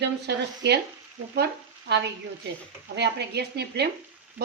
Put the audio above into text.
એકદમ સરસ તેલ ઉપર આવી ગયું છે. હવે આપણે ગેસની ફ્લેમ.